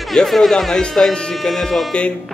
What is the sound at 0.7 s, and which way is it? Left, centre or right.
Speech, centre.